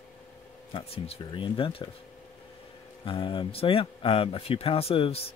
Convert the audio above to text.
That seems very inventive. So yeah, a few passives.